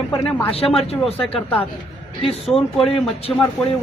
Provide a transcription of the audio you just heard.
परंपरेने मासेमारीचे व्यवसाय करतात. ती सोनकोळी, मच्छीमार कोळी.